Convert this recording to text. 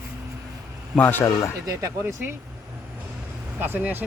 মাশাআল্লাহ। এই যে এটা করেছি, কাছে নিয়ে আসেন।